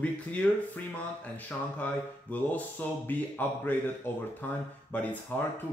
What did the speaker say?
To be clear, Fremont and Shanghai will also be upgraded over time, but it's hard to